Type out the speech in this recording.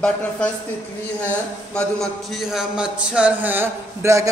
Butterfly तितली है, मधुमक्खी है, मच्छर है, ड्रैगन।